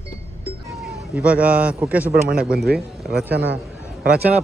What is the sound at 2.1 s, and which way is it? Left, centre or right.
Speech, right.